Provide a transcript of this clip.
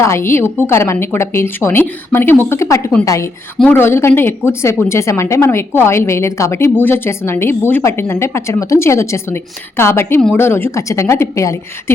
అయ్యి ఉప్పు కారం అన్ని కూడా పీల్చుకొని మనకి ముక్కకి పట్టుకుంటాయి. 3 రోజుల కంటే ఎక్కువ సేపు ఉంచేసామంటే మనం ఎక్కువ ఆయిల్ వేయలేదు కాబట్టి బూజు వచ్చేస్తుందండి. బూజు పట్టిందంటే పచ్చడి మొత్తం చేదొచ్చేస్తుంది. కాబట్టి మూడో రోజు ఖచ్చితంగా తిప్పేయాలి.